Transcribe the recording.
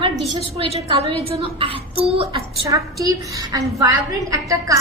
বিশেষ করে এটার কালারের জন্য এত attractive and vibrant একটা।